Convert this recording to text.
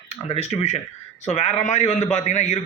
அந்த distribution. So வேறு மாதிரி வந்து பார்த்தீங்கன்னா இருக்கும்.